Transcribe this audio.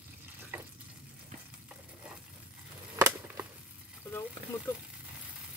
Kala ko pumutok.